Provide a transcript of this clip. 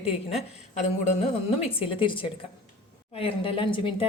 ഇരിക്കണേ. അതും കൂടെ ഒന്ന് മിക്സിയിൽ തിരിച്ചെടുക്കാം. പയറിന്റെ എല്ലാം 5 മിനിറ്റ്.